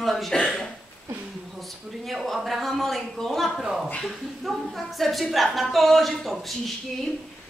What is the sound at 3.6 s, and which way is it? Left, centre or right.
Speech, centre.